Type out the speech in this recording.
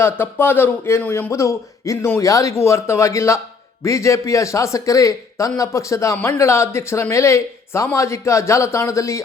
ತಪ್ಪಾದರೂ ಏನು ಎಂಬುದು ಇನ್ನೂ ಯಾರಿಗೂ ಅರ್ಥವಾಗಿಲ್ಲ. ಬಿಜೆಪಿಯ ಶಾಸಕರೇ ತನ್ನ ಪಕ್ಷದ ಮಂಡಳ ಅಧ್ಯಕ್ಷರ ಮೇಲೆ ಸಾಮಾಜಿಕ ಜಾಲತಾಣದಲ್ಲಿ.